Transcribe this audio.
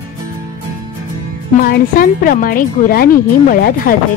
माणसांप्रमाणे गुरांनीही मळ्यात हजेरी.